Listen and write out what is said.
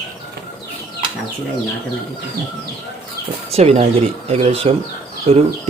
കുറച്ച് വിനാഗിരി, ഏകദേശം ഒരു